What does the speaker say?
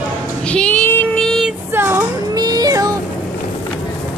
He needs some milk.